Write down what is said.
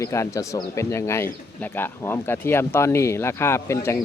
ริการจัดส่งเป็นยังไง และก็หอมกระเทียมตอนนี้ราคาเป็นจัง